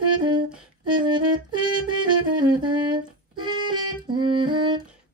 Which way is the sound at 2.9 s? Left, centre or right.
Centre.